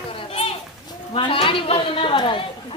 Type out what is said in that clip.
வண்டி வராது.